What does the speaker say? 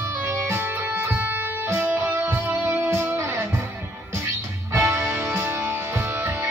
(no speech)